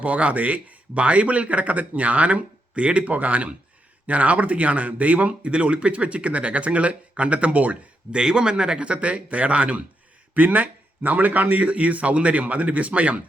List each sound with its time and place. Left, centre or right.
0.0 s speech: right
8.1 s speech: centre
10.3 s speech: right
11.6 s speech: right